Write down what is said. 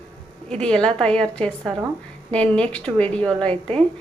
ఇది ఎలా తయారు చేస్తారో నేను నెక్స్ట్ వీడియోలో అయితే.